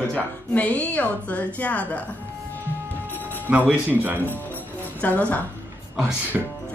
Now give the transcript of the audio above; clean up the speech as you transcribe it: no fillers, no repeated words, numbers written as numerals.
价。没有折价的。那微信转你。转多少？ 20。